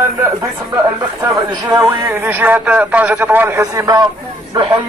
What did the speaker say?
باسم المكتب الجهوي لجهة طنجة تطوان الحسيمة نحيي.